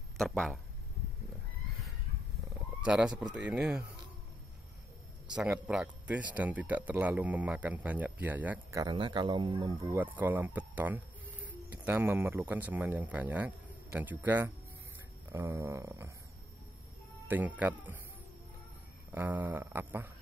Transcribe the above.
terpal. Cara seperti ini sangat praktis dan tidak terlalu memakan banyak biaya, karena kalau membuat kolam beton kita memerlukan semen yang banyak dan juga tingkat